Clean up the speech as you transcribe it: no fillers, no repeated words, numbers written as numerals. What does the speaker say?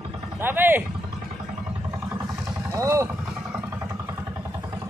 Dami! Oh.